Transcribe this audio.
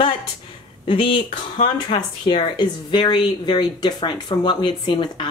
But the contrast here is very, very different from what we had seen with